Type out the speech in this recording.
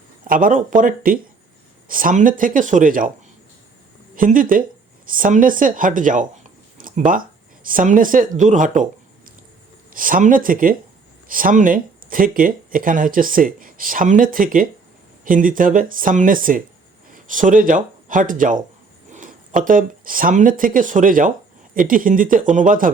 আবারও পরেরটি, সামনে থেকে সরে যাও। হিন্দিতে সামনে সে হট যাও বা সামনে সে দূর হটো। সামনে থেকে, সামনে থেকে এখানে হচ্ছে সে, সামনে থেকে হিন্দিতে হবে সামনে সে, সরে যাও হট যাও। অতএব সামনে থেকে সরে যাও এটি হিন্দিতে অনুবাদ হবে।